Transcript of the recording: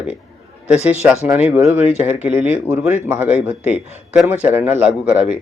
तसेच शासनाने वेळोवेळी जाहीर केलेली उर्वरित महागाई भत्ते कर्मचाऱ्यांना लागू करावे.